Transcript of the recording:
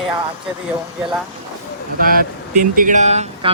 आमच्या इथे येऊन गेला. आता तीन तिकडं काम.